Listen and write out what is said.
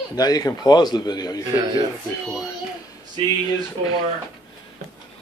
Now you can pause the video. You couldn't do it before. C is for.